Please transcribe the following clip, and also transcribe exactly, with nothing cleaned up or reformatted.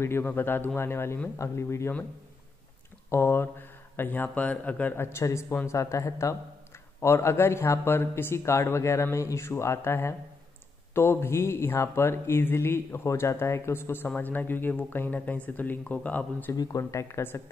Video में बता दूंगा आने वाली में, अगली वीडियो में। और यहाँ पर अगर अच्छा रिस्पॉन्स आता है तब, और अगर यहाँ पर किसी कार्ड वगैरह में इशू आता है तो भी यहाँ पर इजीली हो जाता है कि उसको समझना, क्योंकि वो कहीं ना कहीं से तो लिंक होगा, आप उनसे भी कांटेक्ट कर सकते हैं।